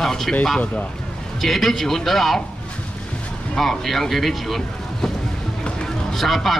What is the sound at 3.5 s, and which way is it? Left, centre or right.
Speech, centre.